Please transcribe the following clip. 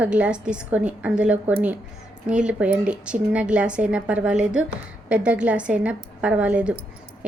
Glass తీసుకొని అందులో కొన్ని నీళ్లు పోయండి. చిన్న గ్లాస్ అయినా పర్వాలేదు, పెద్ద గ్లాస్ అయినా పర్వాలేదు.